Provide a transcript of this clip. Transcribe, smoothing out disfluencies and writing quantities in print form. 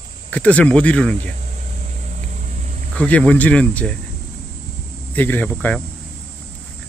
그 뜻을 못 이루는 게. 그게 뭔지는 이제 얘기를 해볼까요?